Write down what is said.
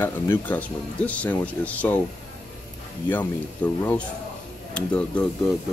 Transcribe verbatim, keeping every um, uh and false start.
Got a new customer. This sandwich is so yummy. The roast, the, the, the, the.